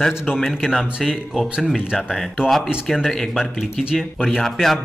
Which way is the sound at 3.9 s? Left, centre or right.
Centre.